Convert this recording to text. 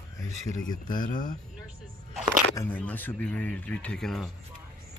I just gotta get that off, and then this will be ready to be taken off.